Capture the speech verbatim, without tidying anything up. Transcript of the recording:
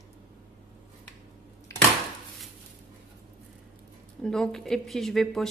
Donc, et puis je vais pocher.